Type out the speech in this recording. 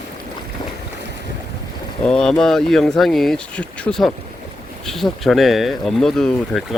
아마 이 영상이 추석 전에 업로드 될 것.